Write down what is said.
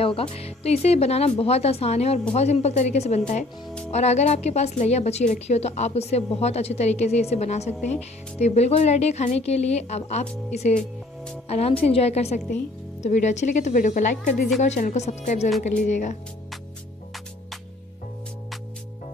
होगा। तो इसे बनाना बहुत आसान है और बहुत सिंपल तरीके से बनता है। और अगर आपके पास लैया बची रखी हो तो आप उससे बहुत अच्छे तरीके से इसे बना सकते हैं। तो ये बिल्कुल रेडी है खाने के लिए। अब आप इसे आराम से इंजॉय कर सकते हैं। तो वीडियो अच्छी लगे तो वीडियो को लाइक कर दीजिएगा और चैनल को सब्सक्राइब ज़रूर कर लीजिएगा।